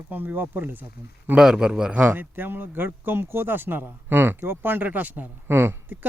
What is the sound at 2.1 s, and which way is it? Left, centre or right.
Speech, right.